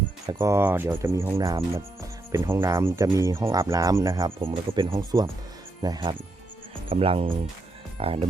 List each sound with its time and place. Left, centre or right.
0.3 s speech: centre